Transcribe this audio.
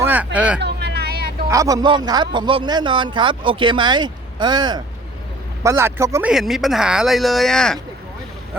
อ่ะเออ ลงอะไรอ่ะโดน เอาผมลงครับ ผมลงแน่นอนครับ โอเคไหมเออ ปลัดเขาก็ไม่เห็นมีปัญหาอะไรเลยอ่ะ